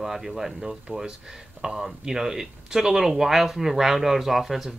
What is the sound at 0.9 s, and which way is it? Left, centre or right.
Speech, right.